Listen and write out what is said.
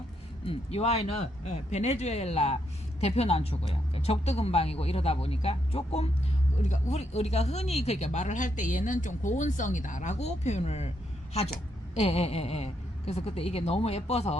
이 아이는 베네수엘라 대표 난초고요. 적두금방이고 이러다 보니까 조금 우리가 흔히 그렇게 말을 할 때 얘는 좀 고온성이다라고 표현을 하죠. 예. 그래서 그때 이게 너무 예뻐서.